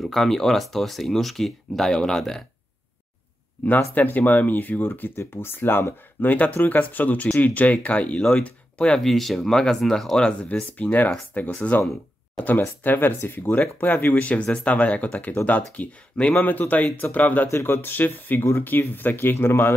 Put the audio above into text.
Rukami oraz torsy i nóżki dają radę. Następnie mamy minifigurki typu Slam. No i ta trójka z przodu, czyli Jay, Kai i Lloyd, pojawili się w magazynach oraz w spinnerach z tego sezonu. Natomiast te wersje figurek pojawiły się w zestawach jako takie dodatki. No i mamy tutaj co prawda tylko trzy figurki w takiej normalnej.